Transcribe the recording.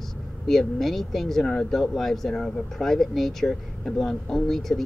We have many things in our adult lives that are of a private nature and belong only to the